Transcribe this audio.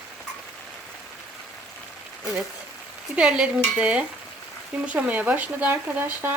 Evet, biberlerimiz de yumuşamaya başladı arkadaşlar.